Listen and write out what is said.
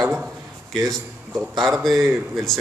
Que es dotar del